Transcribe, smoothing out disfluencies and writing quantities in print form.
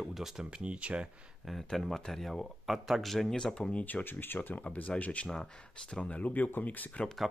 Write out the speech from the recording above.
Udostępnijcie ten materiał, a także nie zapomnijcie oczywiście o tym, aby zajrzeć na stronę lubiekomiksy.pl.